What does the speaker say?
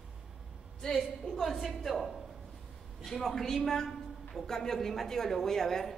Entonces, un concepto, dijimos clima o cambio climático, lo voy a ver.